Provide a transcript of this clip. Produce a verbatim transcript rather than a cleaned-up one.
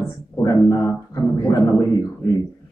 Go ka nna go ka nna bohego, ee.